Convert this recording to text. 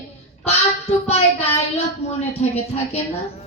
Part two পায় dialogue মনে থাকে, থাকে না?